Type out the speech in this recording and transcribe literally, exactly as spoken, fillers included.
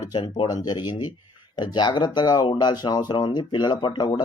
చనిపోవడం జరిగింది. జాగ్రత్తగా ఉండాల్సిన అవసరం ఉంది పిల్లల పట్ల కూడా.